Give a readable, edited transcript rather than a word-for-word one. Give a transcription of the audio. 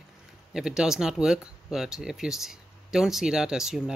If it does not work, but if you don't see that, assume that.